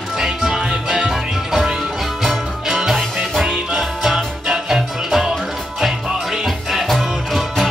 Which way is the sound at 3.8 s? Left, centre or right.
Centre.